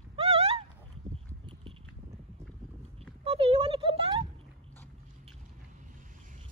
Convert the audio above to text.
Bobby, you want to come down?